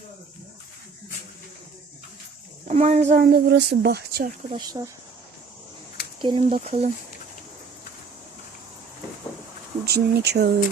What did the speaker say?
Ama aynı zamanda burası bahçe arkadaşlar. Gelin bakalım. Cinli köy.